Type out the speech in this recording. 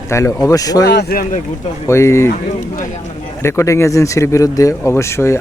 তাহলে অবশ্যই ওই রেকর্ডিং এজেন্সির বিরুদ্ধে অবশ্যই।